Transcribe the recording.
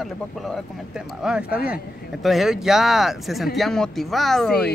Les voy a colaborar con el tema. Ah, está bien. Entonces ellos ya se sentían motivados.